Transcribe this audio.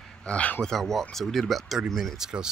with our walk. So we did about 30 minutes because